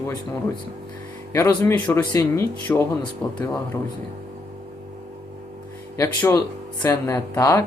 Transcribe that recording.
Році. Я розумію, що Росія нічого не сплатила Грузії. Якщо це не так,